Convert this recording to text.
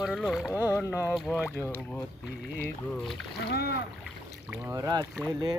করলো নবযুবতী গো, মরা ছেলে।